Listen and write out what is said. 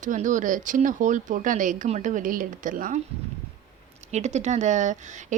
வந்து ஒரு சின்ன ஹோல் போட்டு அந்த எக்கை மட்டும் வெளியில் எடுத்துடலாம். எடுத்துகிட்டு அந்த